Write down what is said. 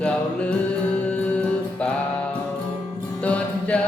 เก่าหรือเปล่า ตอนเจ้า